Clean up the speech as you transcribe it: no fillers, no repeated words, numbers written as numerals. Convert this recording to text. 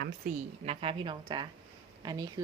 34 นะคะ พี่น้องจ๋า อันนี้คือ